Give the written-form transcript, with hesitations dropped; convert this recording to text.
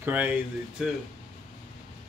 Crazy too.